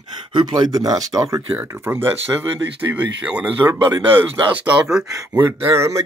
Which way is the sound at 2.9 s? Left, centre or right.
Centre.